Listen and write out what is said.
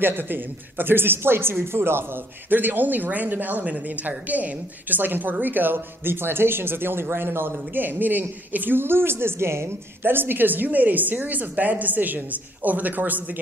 The theme, but there's these plates you eat food off of. They're the only random element in the entire game. Just like in Puerto Rico, the plantations are the only random element in the game. Meaning, if you lose this game, that is because you made a series of bad decisions over the course of the game.